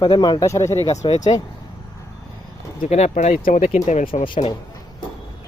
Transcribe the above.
আপনাদের মালটা সারি সারি গাছ রয়েছে, যেখানে আপনারা ইচ্ছা মতো কিনতে পারবেন, সমস্যা নেই।